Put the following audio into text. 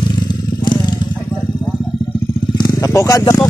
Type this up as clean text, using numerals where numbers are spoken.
Tapokan, tapok.